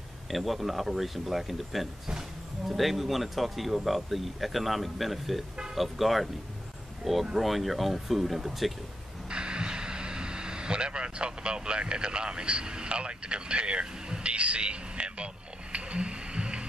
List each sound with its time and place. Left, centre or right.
0.3 s speech: centre
7.3 s speech: centre
9.3 s speech: right
14.2 s a sound: right